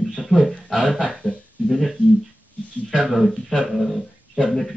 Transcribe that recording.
Surtout à impact, c'est-à-dire qui savent mettre.